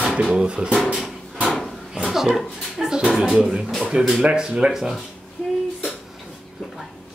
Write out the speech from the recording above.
Take over first. So you do a ring. Okay, relax, relax. Okay, sit. Good boy.